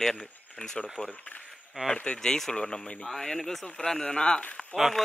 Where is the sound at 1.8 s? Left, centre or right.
Right.